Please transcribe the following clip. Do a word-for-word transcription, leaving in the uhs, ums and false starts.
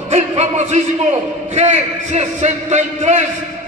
El famosísimo G sesenta y tres.